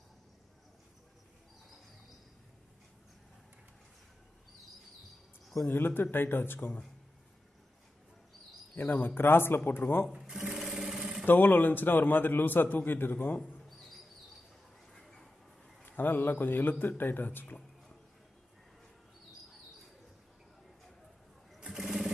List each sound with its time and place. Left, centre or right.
5.7 s speech: left
8.7 s speech: left
10.1 s sewing machine: centre
11.2 s a man's voice: left
14.9 s a sound: centre
15.8 s a man's voice: left
21.5 s sewing machine: centre